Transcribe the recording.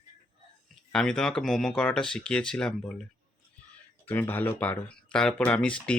আমি তোমাকে মোমো করাটা শিখিয়েছিলাম বলে তুমি ভালো পারো। তারপর আমি স্টিম।